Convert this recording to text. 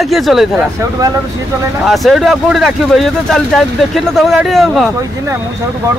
କିଏ ଚଲେଇଥିଲା? ସେଇଠୁ ବାହାରିଲା, ସିଏ ଚଲେଇଲା। ସେଇଠୁ ଆଉ କୋଉଠି ଡାକିବ? ଇଏ ତ ଚାଲି ଦେଖିନ ତମ ଗାଡ଼ି ଆଉ କଣ। ଶୋଇଛି ନା ମୁଁ ସେଇଠୁ।